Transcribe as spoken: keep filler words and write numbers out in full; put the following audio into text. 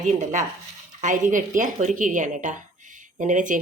ഉണ്ടല്ലോ, അരി കെട്ടിയ ഒരു കിഴിയാണ് കേട്ടോ ഞാൻ വെച്ചേ.